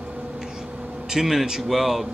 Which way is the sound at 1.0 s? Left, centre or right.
Centre.